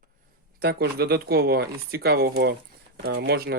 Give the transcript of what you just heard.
Також додатково із цікавого можна.